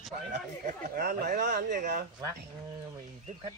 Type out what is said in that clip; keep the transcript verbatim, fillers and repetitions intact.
Anh phải nói anh gì kìa. Lát mày tiếp khách.